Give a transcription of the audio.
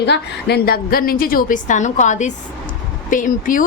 నేను దగ్గర నుంచి చూపిస్తాను. ఖాదీస్ ప్యూర్.